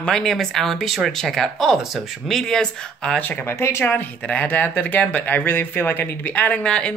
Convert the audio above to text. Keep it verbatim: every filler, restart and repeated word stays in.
My name is Alan. Be sure to check out all the social medias. Uh, check out my Patreon. I hate that I had to add that again, but I really feel like I need to be adding that in.